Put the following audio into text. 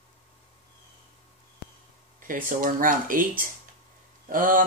Okay, so we're in round 8.